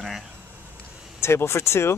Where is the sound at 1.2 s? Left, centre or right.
Left.